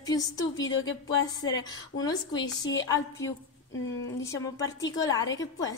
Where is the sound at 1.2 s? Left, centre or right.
Centre.